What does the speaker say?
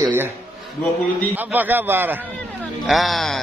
Ya. 23. Apa kabar? Ah.